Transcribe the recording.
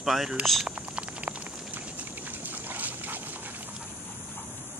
Spiders.